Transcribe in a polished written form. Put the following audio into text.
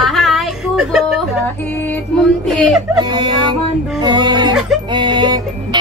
Bahay kubo. Kahit munti, halaman doon.